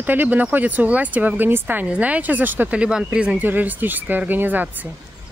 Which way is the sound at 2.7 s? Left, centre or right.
Centre.